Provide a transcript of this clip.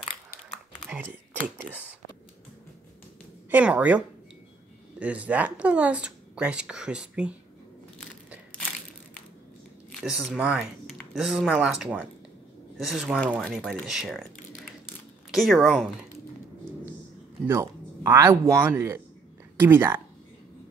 I got to take this. Hey Mario, is that the last Rice Krispie? This is mine. This is my last one. This is why I don't want anybody to share it. Get your own. No, I wanted it. Give me that.